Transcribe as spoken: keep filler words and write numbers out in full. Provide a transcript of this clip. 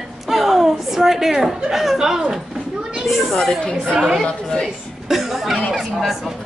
Oh, it's right there. Oh. These are the things I do not like. Anything that.